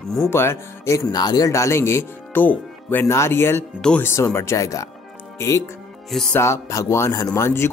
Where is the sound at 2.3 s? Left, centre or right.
Left.